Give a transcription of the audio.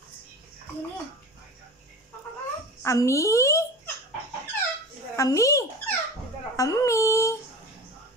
अम्मी, अम्मी, अम्मी।